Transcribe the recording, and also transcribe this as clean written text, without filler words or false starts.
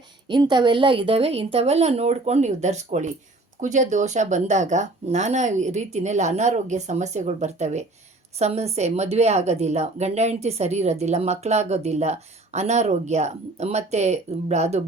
ಇಂಥವೆಲ್ಲ ಇದ್ದಾವೆ. ಇಂಥವೆಲ್ಲ ನೋಡ್ಕೊಂಡು ನೀವು ಧರಿಸ್ಕೊಳ್ಳಿ. ಕುಜ ದೋಷ ಬಂದಾಗ ನಾನಾ ರೀತಿಯಲ್ಲಿ ಅನಾರೋಗ್ಯ ಸಮಸ್ಯೆಗಳು ಬರ್ತವೆ. ಸಮಸ್ಯೆ, ಮದುವೆ ಆಗೋದಿಲ್ಲ, ಗಂಡ ಹೆಂಡತಿ ಸರಿ ಇರೋದಿಲ್ಲ, ಮಕ್ಕಳಾಗೋದಿಲ್ಲ, ಅನಾರೋಗ್ಯ, ಮತ್ತು ಅದು.